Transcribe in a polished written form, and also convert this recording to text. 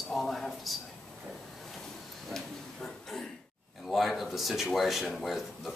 That's all I have to say. In light of the situation with the